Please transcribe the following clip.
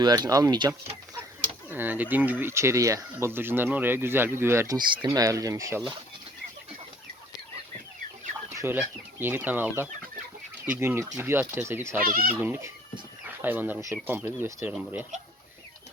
Güvercin almayacağım. Dediğim gibi içeriye, bıldırcınların oraya güzel bir güvercin sistemi ayarlayacağım inşallah. Şöyle yeni kanalda bir günlük video açacağız dedik, sadece bir günlük. Hayvanlarımı şöyle komple bir gösterelim buraya.